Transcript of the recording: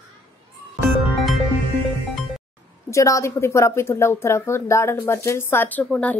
ஜனாதிபதி பிறப்பித்துள்ள உத்தரவு நாடாளுமன்றில் சற்று முன்னர்.